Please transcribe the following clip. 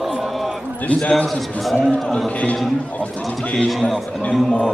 This dance is performed on the occasion of the dedication of a new